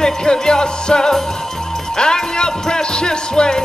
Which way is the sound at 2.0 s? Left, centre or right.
Centre.